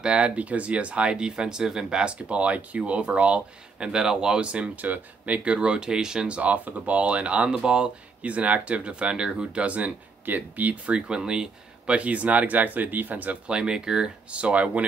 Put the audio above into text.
Bad because he has high defensive and basketball IQ overall, and that allows him to make good rotations off of the ball and on the ball. He's an active defender who doesn't get beat frequently, but he's not exactly a defensive playmaker, so I wouldn't